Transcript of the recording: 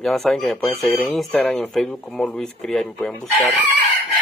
Ya saben que me pueden seguir en Instagram y en Facebook como Luis Cría y me pueden buscar.